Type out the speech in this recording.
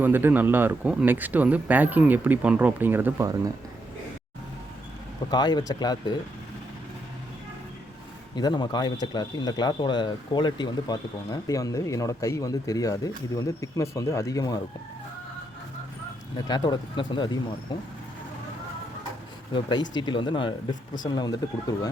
வந்துட்டு நல்லாயிருக்கும். நெக்ஸ்ட்டு வந்து பேக்கிங் எப்படி பண்ணுறோம் அப்படிங்கிறத பாருங்கள். இப்போ காய வச்ச கிளாத்து இதான் நம்ம காய வச்ச கிளாத்து. இந்த கிளாத்தோட குவாலிட்டி வந்து பார்த்துக்கோங்க. இது வந்து என்னோடய கை வந்து தெரியாது. இது வந்து திக்னஸ் வந்து அதிகமாக இருக்கும். இந்த கிளாத்தோட திக்னஸ் வந்து அதிகமாக இருக்கும். இந்த ப்ரைஸ் டீட்டெயில் வந்து நான் டிஸ்கிரிப்ஷனில் வந்துட்டு கொடுத்துருவேன்.